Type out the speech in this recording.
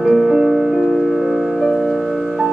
(no speech)